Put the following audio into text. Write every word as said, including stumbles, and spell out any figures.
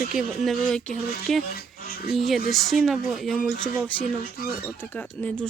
Такі невеликі грудки. І є де сіна, бо я мульчував сіно, тому отака не дуже.